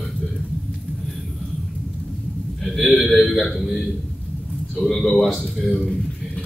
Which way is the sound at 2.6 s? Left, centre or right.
Centre.